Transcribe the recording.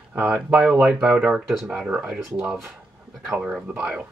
Bio light, bio dark, doesn't matter. I just love the color of the bio.